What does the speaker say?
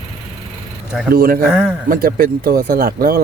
ใช่ครับ ดูนะครับ มันจะเป็นตัวสลักแล้ว